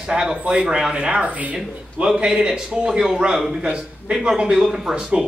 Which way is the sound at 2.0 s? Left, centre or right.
Centre.